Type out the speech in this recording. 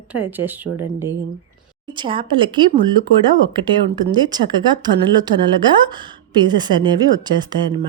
Try చేసి చూడండి. చేపలకి ముళ్ళు కూడా ఒక్కటే ఉంటుంది. చక్కగా తొనలు తొనలుగా పీసెస్ అనేవి వచ్చేస్తాయి అన్నమాట.